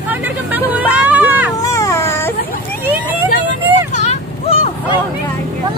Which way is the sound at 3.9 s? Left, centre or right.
Left.